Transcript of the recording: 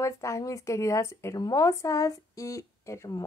¿Cómo están mis queridas hermosas y hermosos?